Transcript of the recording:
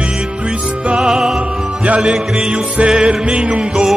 Está, de alegria o ser me inundou.